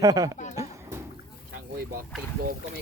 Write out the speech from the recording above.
ช่างอุ้ยบอกติดลมก็ไม่